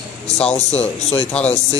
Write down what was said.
烧色，所以它的 C。